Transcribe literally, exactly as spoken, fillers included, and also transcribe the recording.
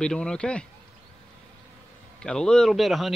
Be doing okay. Got a little bit of honey.